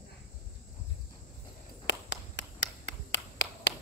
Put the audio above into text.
(no speech)